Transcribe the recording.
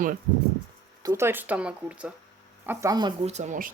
Tutaj czy tam na górce? A tam na górce może.